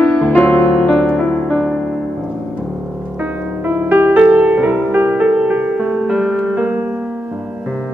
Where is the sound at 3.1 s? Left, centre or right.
Right.